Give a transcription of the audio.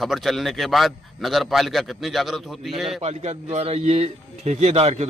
खबर चलने के बाद नगर पालिका कितनी जागृत होती है। नगर पालिका द्वारा ये ठेकेदार के।